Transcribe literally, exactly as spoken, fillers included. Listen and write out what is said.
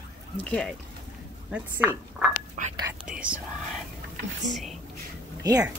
Okay, let's see. I got this one. Let's see. Here.